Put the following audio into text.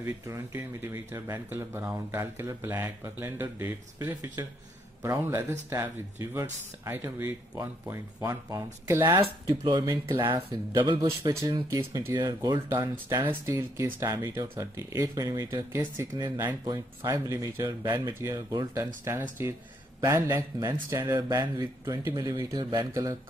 With 20 mm, band color brown, dial color black, buckle date, special feature brown leather strap with rivets, item weight 1.1 pounds. Clasp deployment clasp with double bush pattern, case material gold ton, stainless steel, case diameter 38 mm, case thickness 9.5 mm, band material gold ton, stainless steel, band length men standard, band width 20 mm, band color.